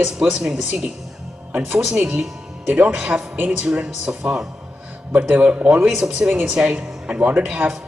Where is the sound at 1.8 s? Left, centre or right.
Centre.